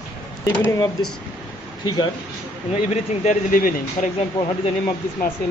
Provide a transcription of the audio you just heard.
Labeling of this figure, everything there is labeling. For example, what is the name of this muscle?